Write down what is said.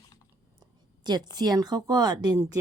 เจ็ดเซียนเขาก็เด่น